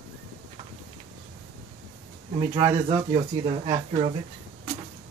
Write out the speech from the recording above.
Let me dry this up. You'll see the after of it.